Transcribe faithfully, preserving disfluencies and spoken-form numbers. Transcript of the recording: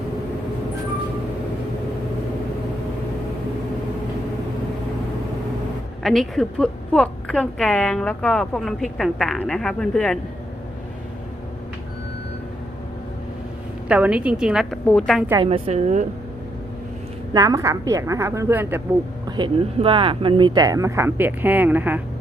อันนี้คือพวกพวกเครื่องแกงแล้วก็พวกน้ำพริกต่างๆนะคะ เพื่อนๆ แต่วันนี้จริงๆแล้วปูตั้งใจมาซื้อ น้ำมะขามเปียกนะคะ เพื่อนๆ แต่ปูเห็นว่ามันมีแต่มะขามเปียกแห้งนะคะ